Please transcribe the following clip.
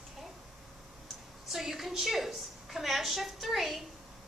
Okay? So you can choose Command Shift 3.